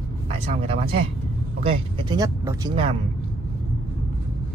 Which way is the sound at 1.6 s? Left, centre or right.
Centre.